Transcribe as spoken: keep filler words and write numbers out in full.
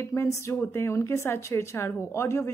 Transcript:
जो होते हैं उनके साथ छेड़छाड़ हो, ऑडियो।